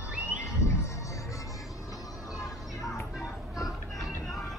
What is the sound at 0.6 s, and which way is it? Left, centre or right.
Music, left.